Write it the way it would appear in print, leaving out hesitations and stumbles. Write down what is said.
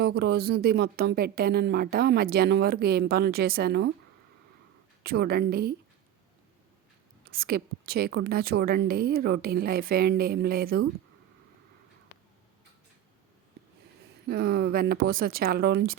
ఒక రోజుది మొత్తం పెట్టానన్నమాట. మధ్యాహ్నం వరకు ఏం పనులు చేశాను చూడండి, స్కిప్ చేయకుండా చూడండి. రొటీన్ లైఫే అండి, ఏం లేదు. వెన్నపూస చాలా రోజుల నుంచి.